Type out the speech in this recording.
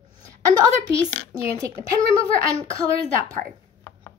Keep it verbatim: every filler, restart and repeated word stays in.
And the other piece, you're gonna take the pen remover and color that part.